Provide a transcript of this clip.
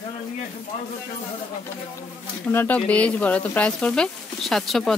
ওনাটাও বেশ বড়। তো প্রাইস পড়বে 750।